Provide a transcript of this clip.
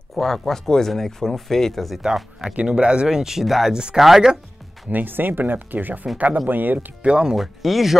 Com as coisas, né, que foram feitas e tal. Aqui no Brasil a gente dá a descarga, nem sempre, né, porque eu já fui em cada banheiro que, pelo amor. E